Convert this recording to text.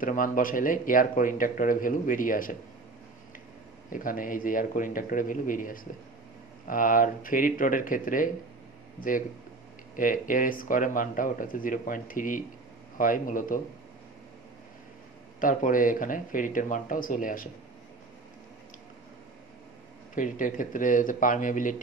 মান বসাইলে air core ইন্ডাক্টরের value বেরিয়ে আসে। এখানে এই যে এয়ার কোর ইন্ডাক্টরের ভ্যালু বেরিয়ে আসবে। আর ফেরিট রডের ক্ষেত্রে যে এ স্কোয়ারের মানটা ওটা হচ্ছে 0.3 হয় মূলত। তারপরে এখানে ফেরিটের মানটাও চলে আসে। ফেরিটের ক্ষেত্রে যে পারমিয়াবিলিটি।